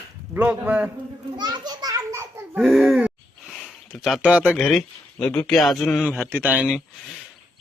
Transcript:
Blog. तर जातो आता घरी, बघू की अजून भारती ताईनी.